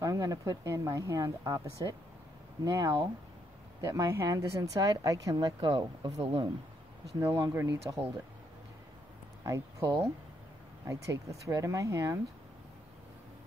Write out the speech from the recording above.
I'm going to put in my hand opposite. Now that my hand is inside, I can let go of the loom. There's no longer need to hold it. I pull, I take the thread in my hand.